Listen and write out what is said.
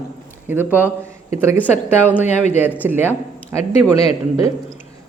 ഇതിപ്പോൾ ഇത്രയ്ക്ക് സെറ്റാവുമെന്ന് ഞാൻ വിചാരിച്ചില്ല. അടിപൊളിയായിട്ടുണ്ട്.